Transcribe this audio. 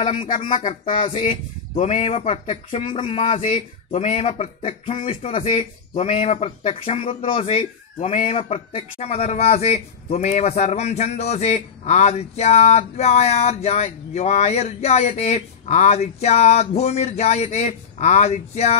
कर्म कर्तासि, त्वमेव प्रत्यक्षं ब्रह्मासि, त्वमेव प्रत्यक्षं विष्णुरसि, त्वमेव प्रत्यक्षं रुद्रोऽसि, त्वमेव प्रत्यक्षमदर्वासि, त्वमेव सर्वं छन्दोऽसि। आदित्याद्वायुर्जायते, आदित्याद् भूमिर्जायते, आदित्या।